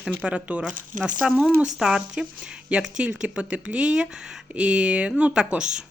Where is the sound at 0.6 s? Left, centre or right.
Centre.